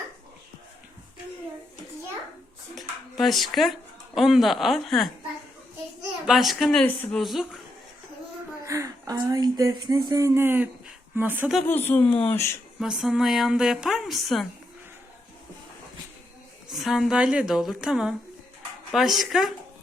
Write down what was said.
Başka? Onu da al. Heh. Başka neresi bozuk? Ay Defne Zeynep. Masa da bozulmuş. Masanın ayağında yapar mısın? Sandalye de olur, tamam. Başka?